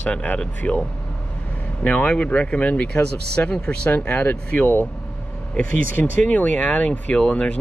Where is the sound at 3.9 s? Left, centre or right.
Left.